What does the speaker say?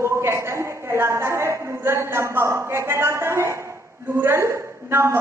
वो कहता है, कहलाता है प्लूरल नंबर। क्या कहलाता है? Plural number.